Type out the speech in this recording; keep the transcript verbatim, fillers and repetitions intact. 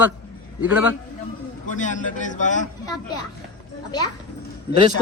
बघ, इकडे बघ. कोणी आणला ड्रेस बाळा? ड्रेस.